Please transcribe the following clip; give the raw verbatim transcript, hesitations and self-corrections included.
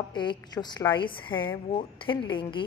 एक जो स्लाइस है वो थिन लेंगी।